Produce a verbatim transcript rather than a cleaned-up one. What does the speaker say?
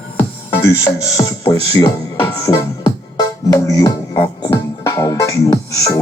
This is special perform Mulyo Agung Audio.